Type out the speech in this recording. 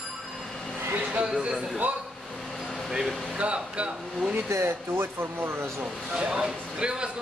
Which car is this? Ford? David. Come, come. We need to wait for more results. Three of us.